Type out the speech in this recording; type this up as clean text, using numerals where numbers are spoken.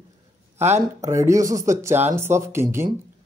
and reduces the chance of kinking.